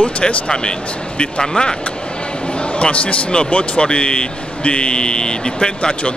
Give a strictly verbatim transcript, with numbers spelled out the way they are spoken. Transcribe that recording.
Old Testament, the Tanakh, consisting of both for the, the, the Pentateuch.